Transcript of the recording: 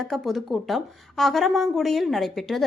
பொதுக்கூட்டம் அகரமாங்குடியில் நடைபெற்றது.